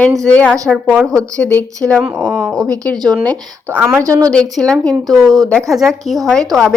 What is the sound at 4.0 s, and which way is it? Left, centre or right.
Speech, right.